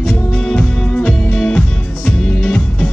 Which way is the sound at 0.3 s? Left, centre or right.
Left.